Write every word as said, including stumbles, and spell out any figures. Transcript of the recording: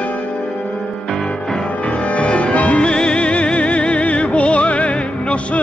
Mi Buenos